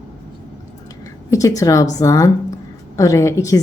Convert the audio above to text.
2 trabzan, araya 2.